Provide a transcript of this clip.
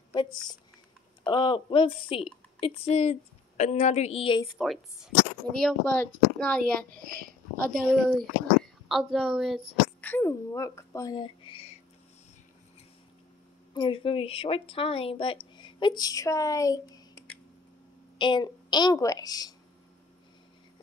But we'll see. It's another EA Sports video, but not yet. Although it's kind of work, but it's really short time. But let's try in English.